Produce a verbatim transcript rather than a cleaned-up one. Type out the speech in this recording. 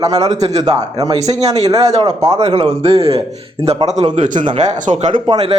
நம்ம எல்லாருக்கும் தெரிஞ்சது தான். நம்ம இசைஞானி இளையராஜாவோட பாடல்களை வந்து இந்த படத்தில் வந்து வச்சுருந்தாங்க. ஸோ கடுப்பான.